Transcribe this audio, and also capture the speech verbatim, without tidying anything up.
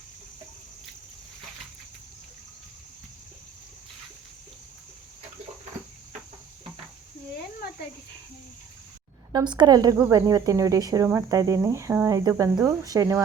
ಏನು ಮಾತಾಡಿ? ನಮಸ್ಕಾರ ಎಲ್ರಿಗೂ. ಬನ್ನಿ, ಇವತ್ತಿನ ವಿಡಿಯೋ ಶುರು ಮಾಡ್ತಾಯಿದ್ದೀನಿ. ಇದು ಬಂದು ಶನಿವಾರ.